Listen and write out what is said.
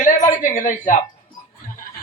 बघ, जिंकलंय शाप.